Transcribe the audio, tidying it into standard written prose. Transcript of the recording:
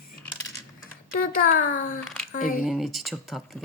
Duda. Evinin içi çok tatlı.